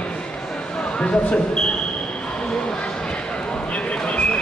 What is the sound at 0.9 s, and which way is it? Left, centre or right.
Speech, left.